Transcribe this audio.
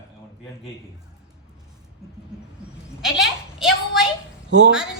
બેન ગઈ ગઈ. એટલે એવું હોય. હું? મારે.